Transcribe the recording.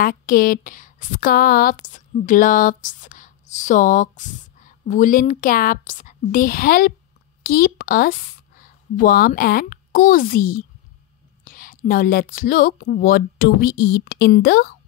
Jacket, scarves, gloves, socks, woolen caps. They help keep us warm and cozy. Now let's look what do we eat in the